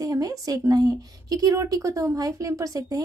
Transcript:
हमें सेकना है, क्योंकि रोटी को तो हम हाई फ्लेम पर सेकते हैं।